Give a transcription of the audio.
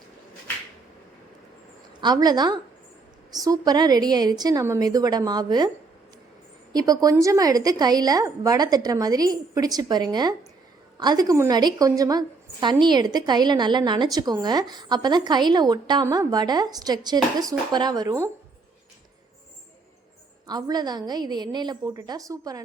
அவ்வளோதான், சூப்பராக ரெடி ஆயிடுச்சு நம்ம மெதுவடை மாவு. இப்போ கொஞ்சமாக எடுத்து கையில் வடை தட்டுற மாதிரி பிடிச்சி பாருங்கள். அதுக்கு முன்னாடி கொஞ்சமாக தண்ணியை எடுத்து கையில் நல்லா நனைச்சிக்கோங்க. அப்போ தான் கையில் ஒட்டாமல் வடை ஸ்ட்ரக்சருக்கு சூப்பராக வரும். அவ்வளோதாங்க. இது எண்ணெயில் போட்டுட்டா சூப்பரான.